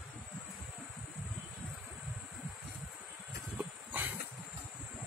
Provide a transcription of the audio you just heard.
(no speech)